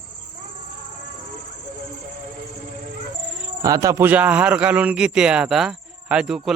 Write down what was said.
आता पूजा हार घालून घेते आता हळदी कुंकू.